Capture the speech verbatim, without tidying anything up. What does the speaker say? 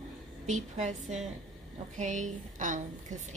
Be present, okay? Um, 'cause